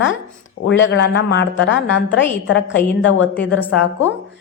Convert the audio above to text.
ಉಳ್ಳೆಗಳನ್ನು ಮಾಡ್ತಾರೆ. ನಂತರ ಈ ಥರ ಕೈಯಿಂದ ಒತ್ತಿದ್ರೆ ಸಾಕು.